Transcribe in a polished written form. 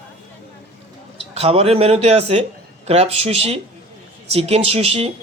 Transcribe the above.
খাবারের মেনুতে আছে crab sushi, chicken sushi.